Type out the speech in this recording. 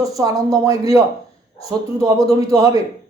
আনন্দময় গৃহ, শত্রু অবদমিত হবে।